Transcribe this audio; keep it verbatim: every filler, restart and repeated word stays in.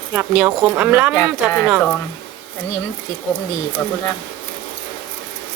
หยับเหนียวคมอำล่ำจ้ะพี่น้อง ตองอันนี้มันสิกลมดีกว่าคุณล่ะ